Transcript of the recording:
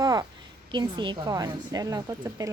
ก็กินสีก่อน แล้วเราก็จะไป